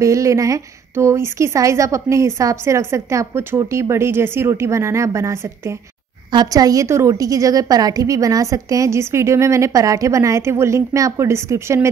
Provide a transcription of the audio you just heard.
Bell लेना है। तो इसकी साइज़ आप अपने हिसाब से रख सकते हैं, आपको छोटी बड़ी जैसी रोटी बनाना है आप बना सकते हैं। आप चाहिए तो रोटी की जगह पराठे भी बना सकते हैं। जिस वीडियो में मैंने पराठे बनाए थे वो लिंक मैं आपको डिस्क्रिप्शन में।